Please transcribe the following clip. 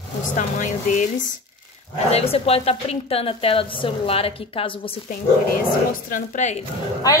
Os tamanhos deles. Mas aí você pode estar printando a tela do celular aqui, caso você tenha interesse, mostrando pra ele. Aí.